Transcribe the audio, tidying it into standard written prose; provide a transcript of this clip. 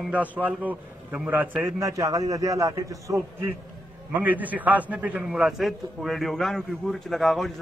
دا سوال کوو د مراد سید نه چې هغه د دې علاقې چې څوک دي، موږ یې داسې خاص نه پېژنو. مراد سید په ویډیوګانو کې ګورو چې لکه هغه.